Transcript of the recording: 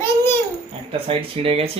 একটা সাইড ছিঁড়ে গেছে।